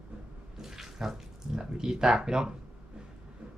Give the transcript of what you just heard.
ครับนี่ละวิธีตากพี่น้อง